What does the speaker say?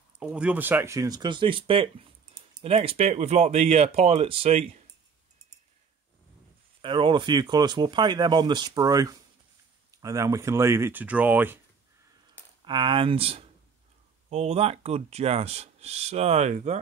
All the other sections, because this bit, the next bit with like the pilot seat, they're all a few colours. We'll paint them on the sprue and then we can leave it to dry and all that good jazz. So that